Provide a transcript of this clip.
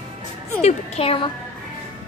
Stupid camera.